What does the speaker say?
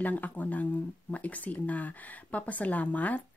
Lang ako ng maiksi na papasalamat.